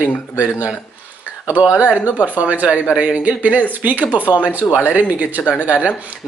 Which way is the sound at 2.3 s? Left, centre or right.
Right.